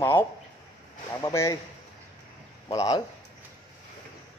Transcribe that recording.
1 lạng 3B bò lỡ.